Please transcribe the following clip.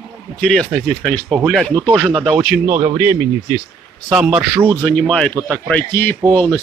Интересно здесь, конечно, погулять, но тоже надо очень много времени здесь. Сам маршрут занимает вот так пройти полностью.